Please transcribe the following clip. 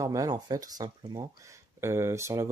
Normal en fait, tout simplement. Sur la